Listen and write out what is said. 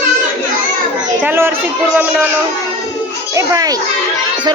ચાલો હર્ષિત, પૂરવા માંડવાનો. એ ભાઈ.